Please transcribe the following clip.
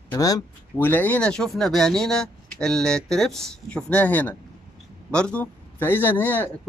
تمام. ولقينا شفنا بعينينا التريبس، شفناها هنا برضو. فإذا هي.